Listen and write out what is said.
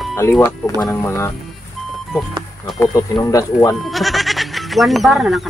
Kaliwat ug manang mga oh, nga putot hinungdan sa uwan. One bar na lang.